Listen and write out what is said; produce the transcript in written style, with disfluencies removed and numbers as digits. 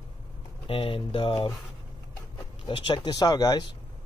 And let's check this out, guys.